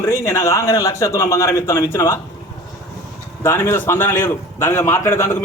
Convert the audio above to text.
నేను కాగానే 1,00,000 తులం బంగారం ఇస్తాను, ఇచ్చినవా? దాని మీద స్పందన లేదు. దాని మీద మాట్లాడేందుకు.